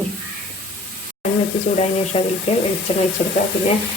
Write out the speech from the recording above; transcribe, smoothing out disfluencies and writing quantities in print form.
വെച്ച് ചൂടായതിനു ശേഷം അതിലേക്ക് വെളിച്ചെണ്ണ ഒഴിച്ചെടുക്കുക. പിന്നെ